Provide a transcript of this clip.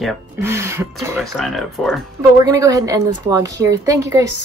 Yep. That's what I signed up for. But we're gonna go ahead and end this vlog here. Thank you guys